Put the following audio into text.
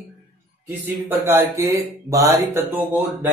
किसी भी प्रकार के बाहरी तत्वों को।